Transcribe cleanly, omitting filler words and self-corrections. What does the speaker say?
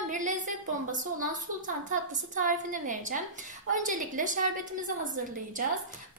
Bir lezzet bombası olan sultan tatlısı tarifini vereceğim. Öncelikle şerbetimizi hazırlayacağız.